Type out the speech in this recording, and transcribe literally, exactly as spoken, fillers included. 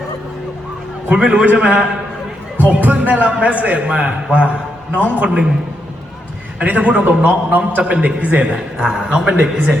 คุณไม่รู้ใช่ไหมฮะ ผมเพิ่งได้รับ message มา ว่า น้องคนหนึ่ง อันนี้ถ้าพูดตรงๆน้องน้องจะเป็นเด็กพิเศษนะ อ่า น้องเป็นเด็กพิเศษ